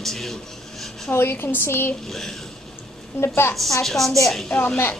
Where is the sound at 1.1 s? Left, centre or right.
Left.